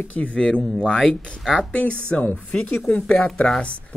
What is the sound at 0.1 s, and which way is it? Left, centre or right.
Speech, left.